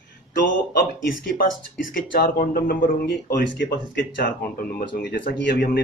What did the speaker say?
तो अब इसके पास इसके 4 क्वांटम नंबर होंगे और इसके पास इसके 4 क्वांटम नंबर्स होंगे। जैसा कि अभी हमने